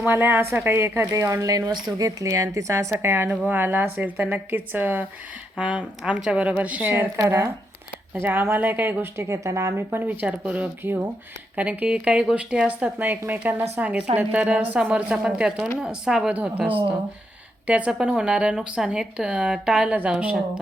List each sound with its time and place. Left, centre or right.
0.0 s speech: right
1.1 s a woman's voice: right
1.7 s speech: right
2.0 s a woman's voice: right
2.9 s a woman's voice: right
5.5 s a woman's voice: centre
7.2 s a woman's voice: right
8.1 s speech: right
10.1 s a woman's voice: right
10.8 s speech: right
11.5 s a woman's voice: right
16.3 s a woman's voice: right